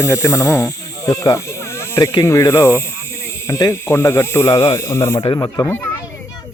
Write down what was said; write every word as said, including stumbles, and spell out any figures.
అయితే మనము ఈ యొక్క ట్రెక్కింగ్ వీడియోలో అంటే కొండగట్టు లాగా ఉందన్నమాట ఇది మొత్తము.